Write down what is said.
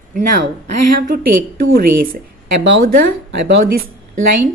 Now I have to take two rays above this line.